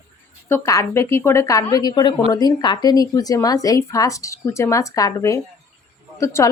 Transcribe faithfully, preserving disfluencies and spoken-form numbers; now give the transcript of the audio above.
তো কাটবে কি করে, কাটবে কি করে, কোনো দিন কাটেনি কুচে মাছ, এই ফার্স্ট কুচে মাছ কাটবে। তো চলো।